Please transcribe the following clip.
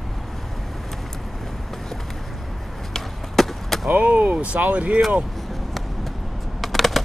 Oh, solid heel.